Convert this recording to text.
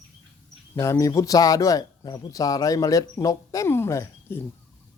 นะมีพุทราด้วยนะพุทราไร้เมล็ดนกเต็มเลยกิน